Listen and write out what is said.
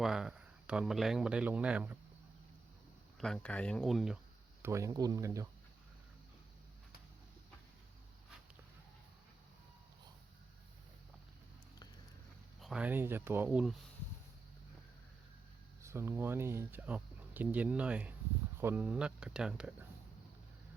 ว่าตอนแมลงบ่ได้ลงน้ำครับ ร่างกายยังอุ่นอยู่ ตั๋วยังอุ่นกั๋นอยู่ ควายนี่จะตั๋วอุ่น ส่วนงัวนี่จะออกเย็นๆ หน่อย ขนนักกระจ่างเต๊อะ